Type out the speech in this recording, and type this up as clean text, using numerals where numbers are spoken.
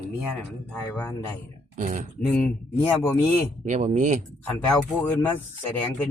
เมียน่ะมันทายว่าอันใด เออ หนึ่งเมียบ่มี เมียบ่มี คันไปเอาผู้อื่นมาแสดงเป็น